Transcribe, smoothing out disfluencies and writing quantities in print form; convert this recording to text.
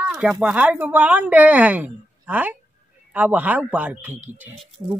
चपहार के बांध दे हैं, आय? अब वहाँ उपार फेंकी थे।